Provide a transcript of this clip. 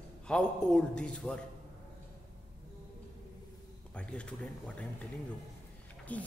How old these were? My dear student, what I am telling you, कि।